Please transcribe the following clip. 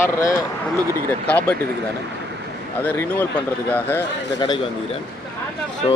உள்ளுக்கு இருக்கிற காபட் இருக்குது தானே, அதை ரினியூவல் பண்ணுறதுக்காக இந்த கடைக்கு வந்துக்கிறேன். ஸோ.